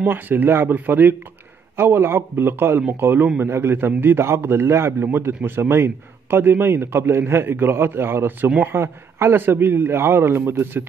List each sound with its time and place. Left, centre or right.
0.0 s a man's voice: right
1.8 s a man's voice: right